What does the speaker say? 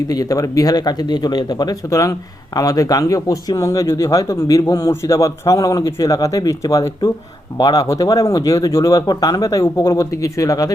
দিয়ে যেতে পারে, বিহারের কাছে দিয়ে চলে যেতে পারে। সুতরাং আমাদের গাঙ্গেয় পশ্চিমবঙ্গে যদি হয় তো বীরভূম, মুর্শিদাবাদ সংলগ্ন কিছু এলাকাতে বৃষ্টিপাত একটু বাড়া হতে পারে এবং যেহেতু জলীয়বাষ্প টানবে তাই উপকূলবর্তী কিছু এলাকাতে।